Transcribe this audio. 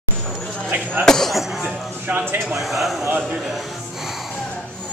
I don't know how to do that. Shantae might, but I don't know how to do that.